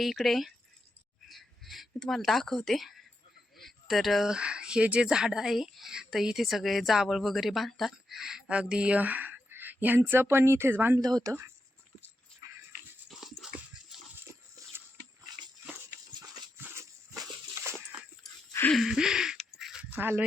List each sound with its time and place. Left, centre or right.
0.0 s a woman's voice: centre
1.3 s a sound: centre
2.0 s a woman's voice: centre
4.3 s a woman's voice: centre
8.4 s speech: centre; by 10.8 s right
11.0 s speech: right
11.3 s speech: right
13.1 s dog: centre
17.6 s a sound: right
18.7 s a sound: centre
19.5 s dog: centre
20.0 s speech: right